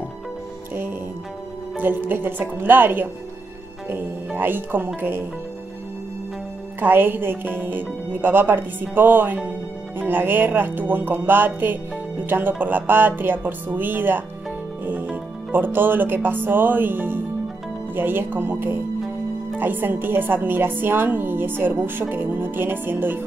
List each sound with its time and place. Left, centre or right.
1.8 s speech: right
4.4 s a woman's voice: right
6.8 s a woman's voice: right
15.5 s a woman's voice: right